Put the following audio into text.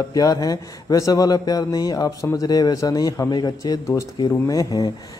प्यार है, वैसा वाला प्यार नहीं, आप समझ रहे हैं वैसा नहीं, हम एक अच्छे दोस्त के रूप में हैं।